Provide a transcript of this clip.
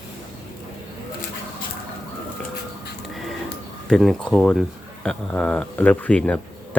เป็นโคน เลิฟควีนครับ.